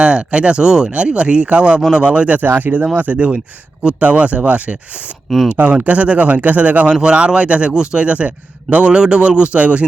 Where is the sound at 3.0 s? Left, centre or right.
Right.